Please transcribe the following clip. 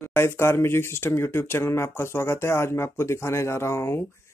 Guys, car music system YouTube channel में आपका स्वागत है। आज मैं आपको दिखाने जा रहा हूँ।